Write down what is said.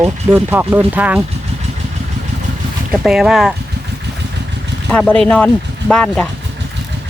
เดินทอกเดินทาง ก็แปลว่า ถ้าบ่ได้นอนบ้านกะ